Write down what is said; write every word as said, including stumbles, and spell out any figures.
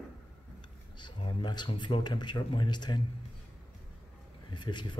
So our maximum flow temperature at minus ten, fifty-five.